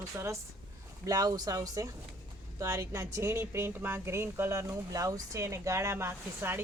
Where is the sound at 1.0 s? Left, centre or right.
Right.